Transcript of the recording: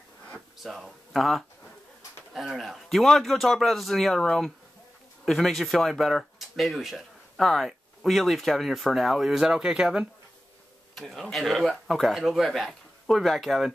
So. Uh-huh. I don't know. Do you want to go talk about this in the other room? If it makes you feel any better? Maybe we should. Alright. We can leave Kevin here for now. Is that okay, Kevin? Yeah, I don't care. Okay. And we'll be right back. We'll be back, Kevin.